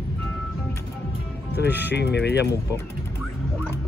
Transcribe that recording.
Tre scimmie, vediamo un po'.